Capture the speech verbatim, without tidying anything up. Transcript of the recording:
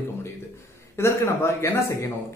முடியுது. இதற்கு நம்ம என்ன செய்யணும்?